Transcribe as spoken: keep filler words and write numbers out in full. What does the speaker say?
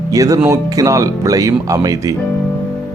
எதிர்நோக்கினால் விளையும் அமைதி.